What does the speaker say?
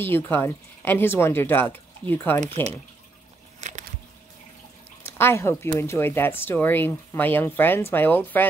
Yukon and his wonder dog, Yukon King. I hope you enjoyed that story, my young friends, my old friends.